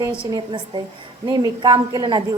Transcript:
Tension येत नसतंय. नेहमी काम केलं ना.